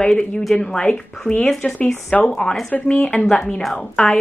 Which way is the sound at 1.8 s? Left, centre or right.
Left.